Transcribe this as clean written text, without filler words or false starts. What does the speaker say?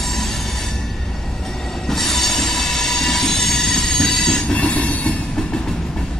(no speech)